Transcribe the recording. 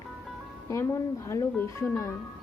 এমন ভালোবেসো না।